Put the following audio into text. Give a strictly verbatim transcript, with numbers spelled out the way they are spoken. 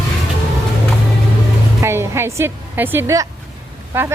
ให้ให้ชิดให้ชิดเด้อ ไป.